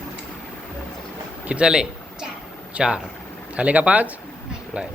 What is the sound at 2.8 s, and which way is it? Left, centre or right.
Speech, centre.